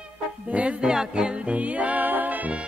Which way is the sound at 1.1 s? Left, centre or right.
Right.